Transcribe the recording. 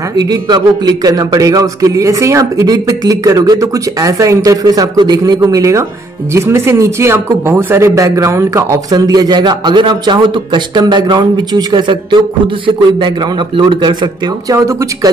Edit पे आपको click करना पड़ेगा। उसके लिए जैसे ही आप एडिट पे क्लिक करोगे तो कुछ ऐसा इंटरफेस आपको देखने को मिलेगा, जिसमें से नीचे आपको बहुत सारे बैकग्राउंड का ऑप्शन दिया जाएगा। अगर आप चाहो तो कस्टम बैकग्राउंड भी चूज कर सकते हो, खुद से कोई बैकग्राउंड अपलोड कर सकते हो, चाहो तो कुछ।